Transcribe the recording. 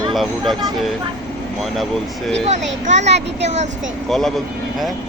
আল্লাহু ডাকছে, ময়না বলছে, বলে কলা দিতে বলছে। কলা বল, হ্যাঁ।